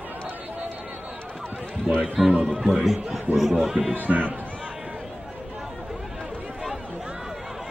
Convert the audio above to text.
Flag thrown on the play before the ball could be snapped.